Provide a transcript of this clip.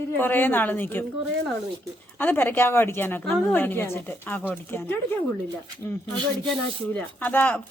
കുറേ നാൾ നിൽക്കും. കുറേ നാൾ നിൽക്കും. അത് പെരക്കാകം അടിക്കാനൊക്കെ മുന്താണി വെച്ചിട്ട് ആകം അടിക്കാൻ. അടിക്കാൻ കൊള്ളില്ല, അത് അടിക്കാൻ ആ ചൂല. അതാ.